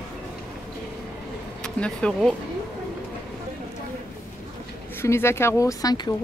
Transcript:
9 €. Chemise à carreaux, 5 €.